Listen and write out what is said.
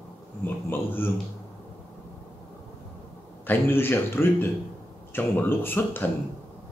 Một mẫu gương. Thánh nữ Gertrude trong một lúc xuất thần.